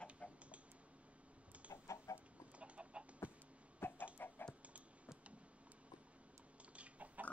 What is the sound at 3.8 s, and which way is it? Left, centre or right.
Chicken, left.